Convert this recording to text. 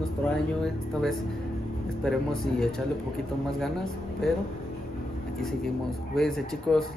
Nuestro año, esta vez esperemos y echarle un poquito más ganas, pero aquí seguimos. Cuídense, chicos.